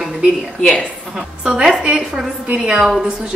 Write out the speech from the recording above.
The video. Yes. So that's it for this video. This was